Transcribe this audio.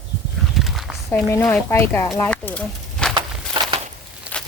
ใส่ไม่น้อยไปกะหลายเติบอะ